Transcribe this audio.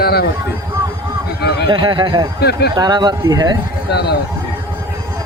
তারাবাতি। তারাবাতি, হ্যাঁ। তারাবাতি।